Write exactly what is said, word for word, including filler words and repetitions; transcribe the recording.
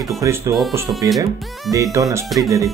Του Χρήστου όπως το πήρε, Daytona Sprinter.